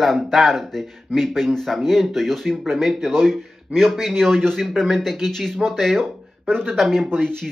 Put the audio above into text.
Adelantarte mi pensamiento. Yo simplemente doy mi opinión, yo simplemente aquí chismoteo, pero usted también puede